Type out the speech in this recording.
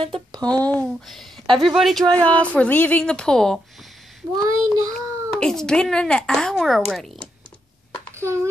At the pool. Everybody dry off. We're leaving the pool. Why now? It's been an hour already. Can we?